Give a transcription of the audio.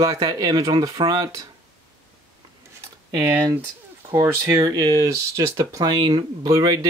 Like that image on the front. And of course here is just the plain Blu-ray.